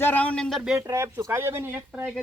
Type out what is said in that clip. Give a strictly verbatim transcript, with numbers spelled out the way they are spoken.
રાઉન્ડની અંદર બે ટ્રાય આપશું. કાવ્યાબેન એક ટ્રાય.